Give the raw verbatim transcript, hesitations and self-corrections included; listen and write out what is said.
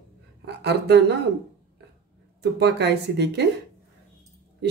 ಅರ್ಧನ ತುಪ್ಪ ಕಾಯಿಸಿದ್ದಕ್ಕೆ.